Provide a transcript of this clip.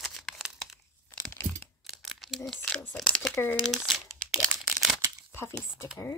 This feels like stickers. Yeah, puffy stickers.